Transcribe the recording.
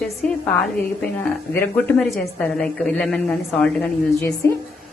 చేసి పాలు విరిగిపోయిన విరగ్గొట్టి మరీ చేస్తారు, లైక్ లెమన్ కానీ సాల్ట్ కానీ యూజ్ చేసి.